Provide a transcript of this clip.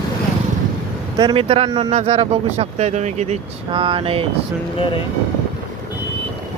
तर मित्रांनो, नजारा बघू शकताय तुम्ही, किती छान आहे, सुंदर आहे.